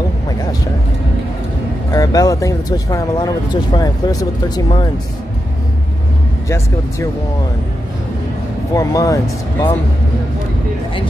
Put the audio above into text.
Oh my gosh, chat. Arabella, thank you for the Twitch Prime. Alana with the Twitch Prime. Clarissa with 13 months. Jessica with the tier 1. 4 months. Bum.